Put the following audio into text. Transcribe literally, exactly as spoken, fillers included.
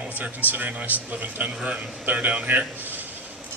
With her, considering I live in Denver and they're down here.